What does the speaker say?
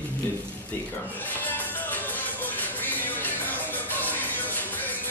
Dikker.